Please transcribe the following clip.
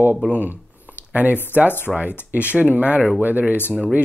Bloom. And if that's right, it shouldn't matter whether it's an original.